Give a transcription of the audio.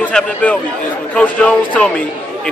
Happened at Bellevue is when Coach Jones told me in